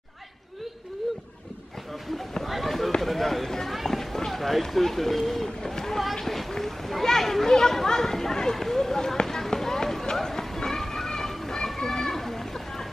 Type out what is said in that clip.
Der er ikke tid til det.